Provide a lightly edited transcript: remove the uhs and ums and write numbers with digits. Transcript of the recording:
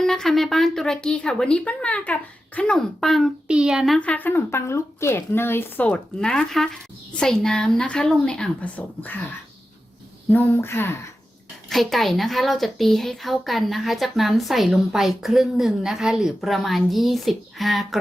นะคะแม่บ้านตุรกีค่ะ วันนี้เปิ้ลมากับขนมปังเปียนะคะ ขนมปังลูกเกดเนยสดนะคะ ใส่น้ำนะคะ ลงในอ่างผสมค่ะ นมค่ะ ไข่ไก่นะคะ เราจะตีให้เข้ากันนะคะ จากนั้นใส่ลงไปครึ่งหนึ่งนะคะ หรือประมาณ 25 ก